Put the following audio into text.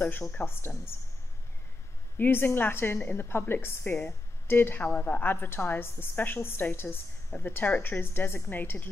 Social customs. Using Latin in the public sphere did, however, advertise the special status of the territory's designated